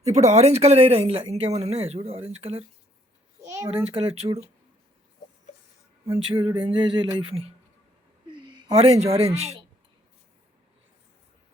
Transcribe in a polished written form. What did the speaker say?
ఇప్పుడు orange colour వేయరా ఇంట్లో? ఇంకేమైనా ఉన్నాయా చూడు. Orange colour, orange colour చూడు, మంచిగా చూడు, ఎంజాయ్ చేయి లైఫ్ని. Orange, orange.